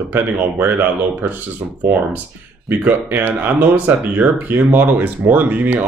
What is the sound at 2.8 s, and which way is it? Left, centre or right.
Speech, right.